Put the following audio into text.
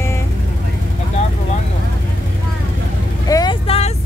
Estaba probando. Estas.